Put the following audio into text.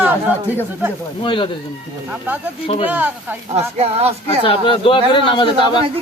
ঠিক আছে, ঠিক আছে। মহিলাদের জন্য। আচ্ছা, আপনারা দোয়া করে নামাজে আবার।